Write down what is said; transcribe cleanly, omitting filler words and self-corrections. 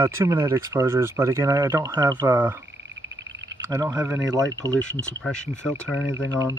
2-minute exposures, but again, I don't have any light pollution suppression filter or anything on,